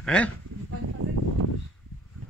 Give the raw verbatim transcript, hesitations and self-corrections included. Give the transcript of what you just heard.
É? Não pode fazer fotos.